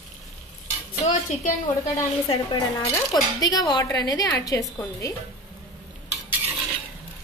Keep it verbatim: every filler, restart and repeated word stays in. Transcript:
So chicken ఉడకడానికి సరిపడేలాగా కొద్దిగా water అనేది యాడ్ చేసుకోండి.